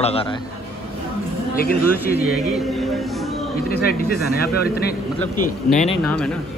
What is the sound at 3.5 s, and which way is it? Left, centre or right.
Speech, left.